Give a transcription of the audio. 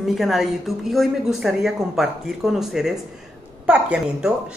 Mi canal de YouTube y hoy me gustaría compartir con ustedes Papiamento.